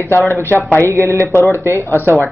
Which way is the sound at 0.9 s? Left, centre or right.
Right.